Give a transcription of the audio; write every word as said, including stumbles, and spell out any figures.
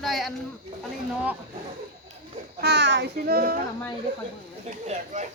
ได้อันอันนี้เนาะ ถ่ายสิเลย ไม่ได้คอยเบิ่ง